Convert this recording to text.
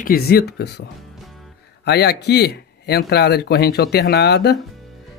Esquisito, pessoal. Aí aqui, entrada de corrente alternada.